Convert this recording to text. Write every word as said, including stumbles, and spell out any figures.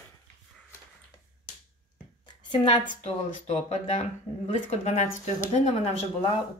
сімнадцятого листопада, близько дванадцятої години, вона вже була у